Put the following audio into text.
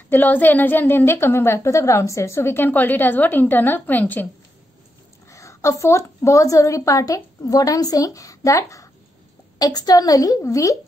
They lost the energy and then they coming back to the ground state. So we can call it as what? Internal quenching. A fourth बहुत जरूरी part है, what I am saying that externally we